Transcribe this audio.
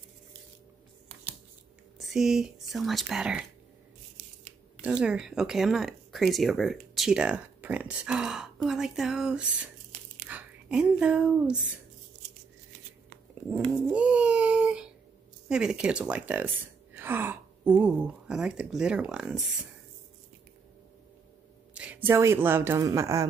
See, so much better. Those are, okay, I'm not crazy over cheetah print. Oh, I like those. And those. Yeah. Maybe the kids will like those. Ooh, I like the glitter ones. Zoe loved them.